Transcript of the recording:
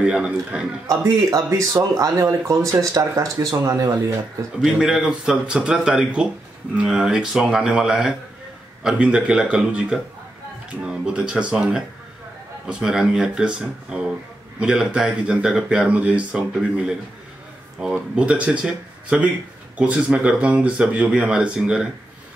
आनंद उठाएंगे। अभी अभी सॉन्ग आने वाले कौन से स्टार कास्ट की सॉन्ग आने वाली है आपके? अभी मेरा 17 तारीख को एक सॉन्ग आने वाला है अरविंद अकेला कल्लू जी का, बहुत अच्छा सॉन्ग है, उसमें रानी एक्ट्रेस हैं और मुझे लगता है कि जनता का प्यार मुझे इस सॉन्ग पे भी मिलेगा। और बहुत अच्छे अच्छे सभी कोशिश मैं करता हूँ कि सभी जो भी हमारे सिंगर हैं।